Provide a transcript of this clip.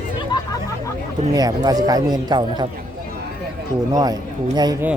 คุณแม่มันว่าสิขาย19,000นะครับ ผู้น้อยผู้ใหญ่เนี่ย